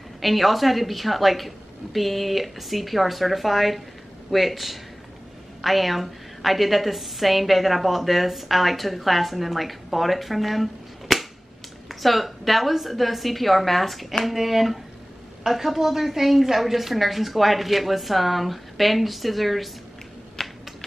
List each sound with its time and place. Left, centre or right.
0.2 s a woman's voice: centre
20.4 s typing: centre